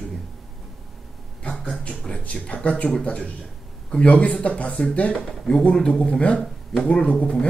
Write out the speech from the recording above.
바깥쪽, 그렇지. 바깥쪽을 따져주자. 그럼 여기서 딱 봤을 때 요거를 놓고 보면.